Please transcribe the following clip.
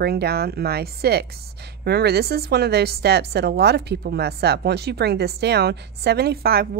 Bring down my 6. Remember, this is one of those steps that a lot of people mess up. Once you bring this down, 75